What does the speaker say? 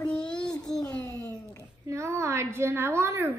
Reading. No, Arjun, I want to